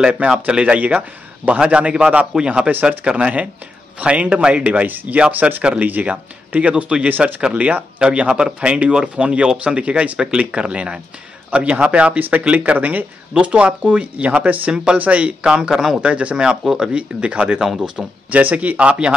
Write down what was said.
App में आप चले जाइएगा। वहां जाने के बाद आपको यहाँ पे सर्च करना है find my device, ये आप सर्च कर लीजिएगा। ठीक है दोस्तों, ये सर्च कर लिया। अब यहाँ पर find your phone ये ऑप्शन दिखेगा, इस पर क्लिक कर लेना है। अब यहाँ पे आप इस पर क्लिक कर देंगे दोस्तों, आपको यहाँ पे सिंपल सा एक काम करना होता है, जैसे मैं आपको अभी दिखा देता हूँ दोस्तों। जैसे कि आप यहाँ